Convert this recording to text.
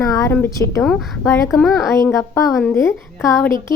ஆரம்பிச்சிட்டோம். வழக்கமாக எங்கள் அப்பா வந்து காவடிக்கு.